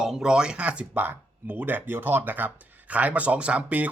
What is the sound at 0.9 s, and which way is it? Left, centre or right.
Speech, right.